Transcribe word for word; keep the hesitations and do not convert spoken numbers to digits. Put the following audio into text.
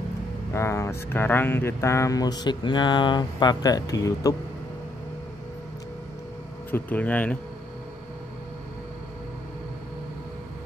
Nah, sekarang kita musiknya pakai di YouTube. Judulnya ini.